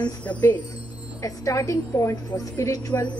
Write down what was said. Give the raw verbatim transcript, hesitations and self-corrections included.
The base, a starting point for spiritual.